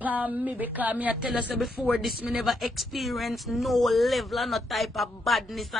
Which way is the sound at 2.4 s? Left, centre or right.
Centre.